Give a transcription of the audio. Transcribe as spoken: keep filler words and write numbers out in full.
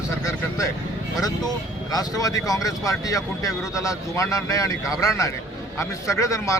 सरकार करत आहे, परंतु राष्ट्रवादी काँग्रेस पार्टी या कोणत्या विरोधाला जुमानणार नाही आणि घाबरणार नाही. आम्ही सगळेजण.